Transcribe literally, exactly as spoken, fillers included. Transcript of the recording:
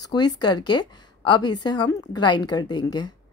Squeeze करके अब इसे हम ग्राइंड कर देंगे।